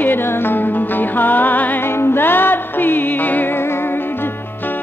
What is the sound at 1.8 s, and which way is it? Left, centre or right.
Music, left.